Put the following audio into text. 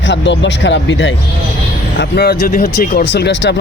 খাদ্য অভ্যাস খারাপ বিধায়। আপনারা যদি হচ্ছে এই করসল গাছটা।